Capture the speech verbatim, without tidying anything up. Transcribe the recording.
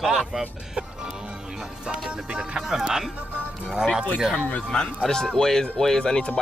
Oh, you might start getting a bigger camera, man. Big Yeah, I have to get. boy cameras, man. I just what is what is I need to buy.